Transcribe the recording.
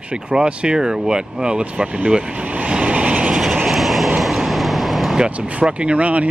Actually cross here or what? Well, let's fucking do it. Got some trucking around here.